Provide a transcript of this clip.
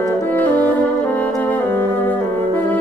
(no speech)